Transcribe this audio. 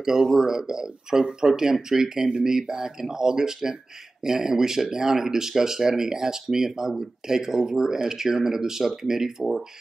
Over. Pro Tem Treat came to me back in August, and we sat down and he discussed that, and he asked me if I would take over as chairman of the subcommittee for